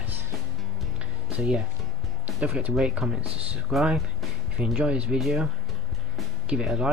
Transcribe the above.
So yeah, don't forget to rate, comment, subscribe. If you enjoy this video, give it a like.